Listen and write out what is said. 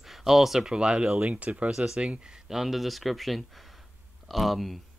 I'll also provide a link to Processing down in the description.